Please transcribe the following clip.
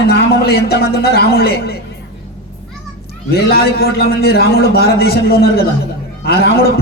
నామములు ఎంతమంది ఉన్నారు? రాములే. వేలాది కోట్ల మంది రాముడు భారతదేశంలో ఉన్నారు కదా. ఆ రాముడు.